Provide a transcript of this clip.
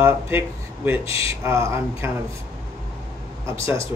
Pick, which I'm kind of obsessed with.